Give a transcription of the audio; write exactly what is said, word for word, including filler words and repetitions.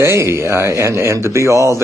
Day uh, and, and to be all.